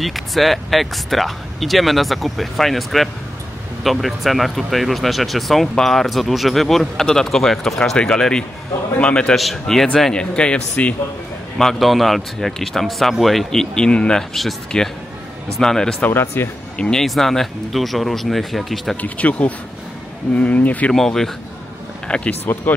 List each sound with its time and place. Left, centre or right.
0.0 s speech: centre
11.5 s speech: centre
16.1 s speech: left
16.7 s speech: centre
17.0 s speech: centre
18.9 s speech: left
20.9 s speech: centre
22.0 s speech: centre